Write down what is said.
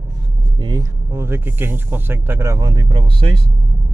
E vamos ver o que que a gente consegue estar gravando aí para vocês.